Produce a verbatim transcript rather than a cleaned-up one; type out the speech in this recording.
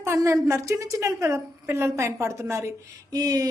పన్ను అంటున్నారు, చిన్న చిన్న పిల్ల పిల్లల పైన పడుతున్నారు. ఈ.